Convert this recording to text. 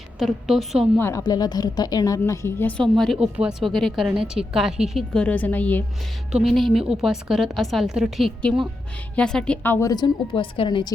तर तो सोमवार आपल्याला धरता येणार नाही. या सोमवारी उपवास वगैरे करण्याची काहीही गरज नाही आहे. तुम्ही नेहमी उपवास करत असाल तर ठीक, किंवा यासाठी आवर्जून उपवास करण्याची.